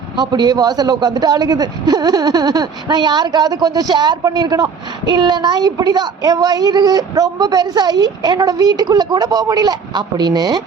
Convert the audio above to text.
அப்படியே வாசல்ல உட்காந்துட்டு அழுகுது. நான் யாருக்காவது கொஞ்சம் ஷேர் பண்ணியிருக்கணும், இல்லைன்னா இப்படிதான் என் வயிறு ரொம்ப பெருசாகி என்னோட வீட்டுக்குள்ள கூட போக முடியல அப்படின்னு.